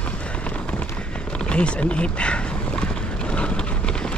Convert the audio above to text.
Ace and 8.